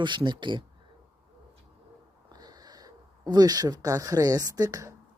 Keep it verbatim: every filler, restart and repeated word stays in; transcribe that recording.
Рушники. Вишивка хрестик.